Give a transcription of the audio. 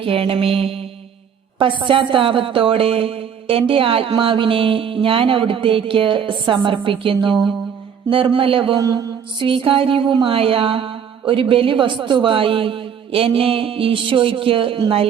ണമേ. പശ്ചാത്താപത്തോടെ എന്റെ ആത്മാവിനെ ഞാൻ അവിടുത്തേക്ക് സമർപ്പിക്കുന്നു. നിർമ്മലവും സ്വീകാര്യവുമായ ഒരു ബലിവസ്തുവായി എന്നെ ഈശോയ്ക്ക്.